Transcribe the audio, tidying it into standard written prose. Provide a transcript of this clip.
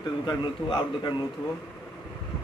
ଗୋଟେ ଦୋକାନ ମିଳୁଥିବ, ଆଉ ଗୋଟେ ଦୋକାନ ମିଳୁଥିବ।